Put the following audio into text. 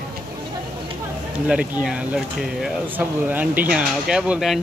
लड़कियां, लड़के, सब आंटियां, क्या बोलते हैं।